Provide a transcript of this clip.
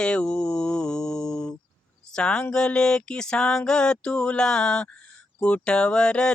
देऊ. सांगले की सांग तुला कुठवर.